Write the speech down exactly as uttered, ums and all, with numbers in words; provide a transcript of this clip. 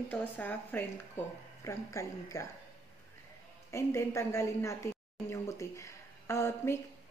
To sa friend ko from Kalinga. And then, tanggalin natin yung buti. Uh, make